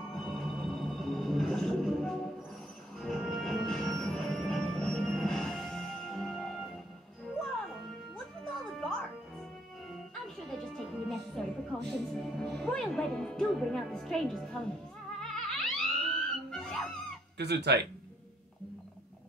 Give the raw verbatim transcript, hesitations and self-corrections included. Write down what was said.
Whoa! What's with all the guards? I'm sure they're just taking the necessary precautions. Royal weddings do bring out the strangest ponies. Gesundheit.